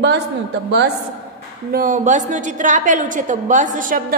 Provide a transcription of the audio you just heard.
બસનું, તો બસનું ચિત્ર આપેલું છે, તો બસ શબ્દ.